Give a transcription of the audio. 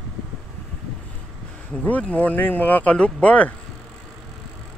Good morning mga kalupbar.